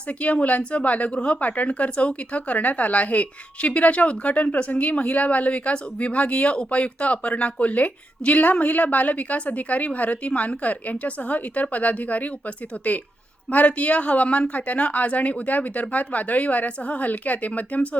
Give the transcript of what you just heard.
शासकीय मुलांचं बालगृह पाटणकर चौक इथं करण्यात आलं आहे. शिबिराच्या उद्घाटन प्रसंगी महिला बालविकास विभागीय उपायुक्त अपर्णा कोल्हे, जिल्हा महिला बाल विकास अधिकारी भारती मानकर यांच्यासह इतर पदाधिकारी उपस्थित होते. भारतीय हवामान खात्यानं आज आणि उद्या विदर्भात वादळी वाऱ्यासह हलक्या ते मध्यम.